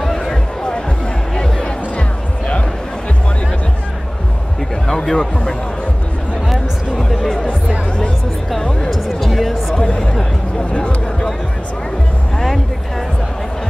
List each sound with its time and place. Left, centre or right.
0.0 s music: centre
1.3 s music: centre
4.8 s a sound: centre
7.0 s chatter: centre
8.9 s music: centre
9.8 s chatter: centre
10.7 s a sound: left